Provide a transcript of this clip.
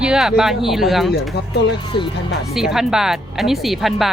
ยื่อบาฮีเหลือง เหลืองครับต้นละ4,000 บาท 4,000 บาท อันนี้ 4,000 บาท